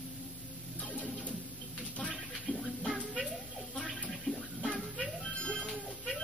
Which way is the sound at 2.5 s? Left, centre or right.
Left.